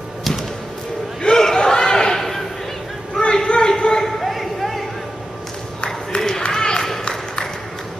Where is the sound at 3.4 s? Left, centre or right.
Left.